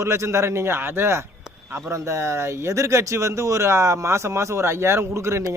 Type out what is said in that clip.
1 லட்சம் தரேன் நீங்கள் அது. அப்புறம் இந்த எதிர்கட்சி வந்து ஒரு மாதம் மாதம் ஒரு 5000 கொடுக்குறேன்.